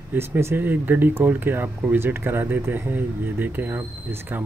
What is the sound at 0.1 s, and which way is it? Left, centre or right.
Speech, right.